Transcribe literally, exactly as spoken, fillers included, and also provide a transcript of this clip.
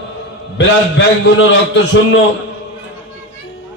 Blood ব্যাংকগুলো রক্ত শূন্য।